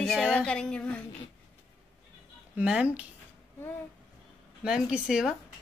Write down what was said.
सेवा करेंगे मैम की। मैम की? मैम की सेवा।